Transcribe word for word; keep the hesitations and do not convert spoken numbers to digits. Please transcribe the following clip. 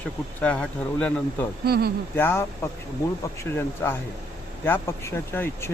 कुठचा आहे हा ठरवल्यानंतर त्या पक्ष, मूळ पक्ष ज्यांचा आहे त्या पक्षाच्या इच्छे.